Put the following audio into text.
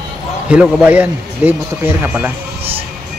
Hello kabayan, Lee Motocare nga pala.